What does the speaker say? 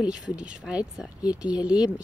Für die Schweizer, die hier leben.